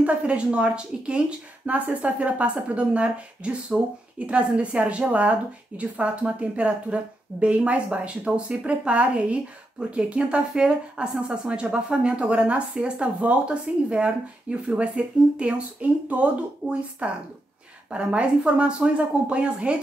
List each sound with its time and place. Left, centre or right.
0.0 s a woman's voice: centre
3.7 s speech: centre
4.3 s a woman's voice: right